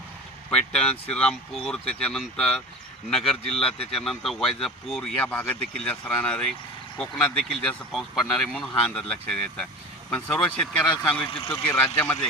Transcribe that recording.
पैठण, श्रीरामपूर, त्याच्यानंतर नगर जिल्हा, त्याच्यानंतर वैजापूर या भागात देखील जास्त राहणार आहे. कोकणात देखील जास्त पाऊस पडणार आहे, म्हणून हा अंदाज लक्षात घ्यायचा. पण सर्व शेतकऱ्याला सांगू इच्छितो की राज्यामध्ये.